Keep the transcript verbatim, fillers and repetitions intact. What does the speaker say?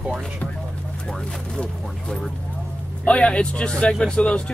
Orange. Orange. A little orange flavored. Oh yeah, it's just segments of those two.